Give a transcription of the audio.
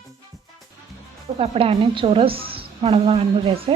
આપણે આને ચોરસ વણવાનું રહેશે.